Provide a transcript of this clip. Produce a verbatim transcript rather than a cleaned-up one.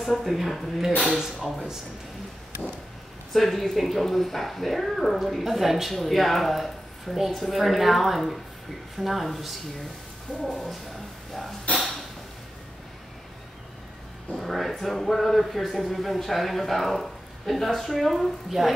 Something happening. There is always something. So do you think you'll move back there, or what do you think? Eventually, Yeah. but for for Ultimately. now I'm for now I'm just here. Cool. So yeah. All right, so what other piercings we've been chatting about? Industrial? Yeah.